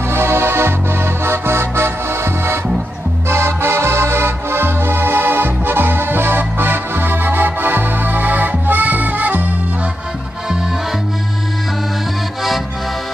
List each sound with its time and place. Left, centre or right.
0.1 s accordion: right
3.3 s music: right